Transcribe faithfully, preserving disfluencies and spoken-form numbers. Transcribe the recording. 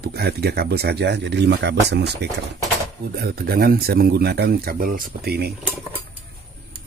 Tiga kabel saja, jadi lima kabel sama speaker. Tegangan saya menggunakan kabel seperti ini.